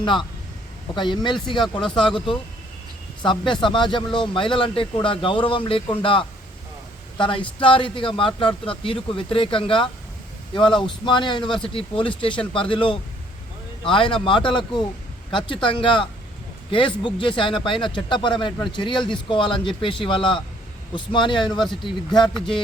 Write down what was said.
ఒక ఎమ్మెల్సీగా కొనసాగుతూ సభ్య సమాజంలో మహిళలంటే కూడా గౌరవం లేకుండా తన ఇష్టారీతిగా మాట్లాడుతున్న తీరుకు వ్యతిరేకంగా ఇవాళ ఉస్మానియా university police station పరిధిలో ఆయన మాటలకు ఖచ్చితంగా కేసు బుక్ చేసి ఆయన పైన చట్టపరమైనటువంటి చర్యలు తీసుకోవాలని చెప్పేసి ఇవాళ ఉస్మానియా యూనివర్సిటీ విద్యార్థి.